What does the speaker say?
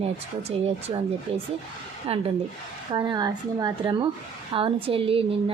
నేర్చుకో చేయొచ్చు అని చెప్పేసి అంటుంది. కానీ హాసిని మాత్రము అవును చెల్లి, నిన్న.